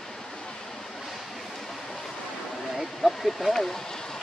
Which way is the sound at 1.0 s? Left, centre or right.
Centre.